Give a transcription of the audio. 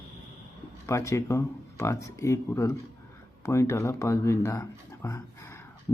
पाच एक पाच, एक उरल, पॉईंट आला, पाच दोन 10. पहा.